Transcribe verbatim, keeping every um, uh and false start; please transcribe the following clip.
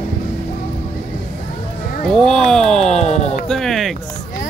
Whoa, thanks.